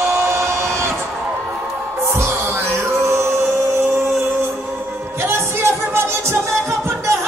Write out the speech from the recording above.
Fire! Can I see everybody in Jamaica put their